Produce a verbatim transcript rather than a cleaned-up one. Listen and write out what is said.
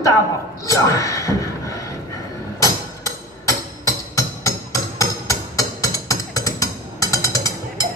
大宝。